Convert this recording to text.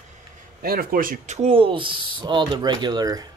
And of course your tools, all the regular